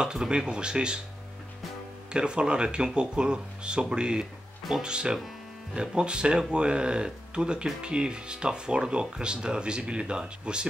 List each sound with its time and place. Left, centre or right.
0.0 s speech: centre
2.1 s speech: centre